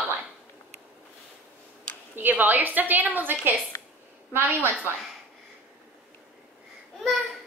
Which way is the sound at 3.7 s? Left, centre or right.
Left.